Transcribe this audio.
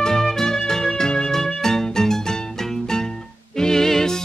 Is.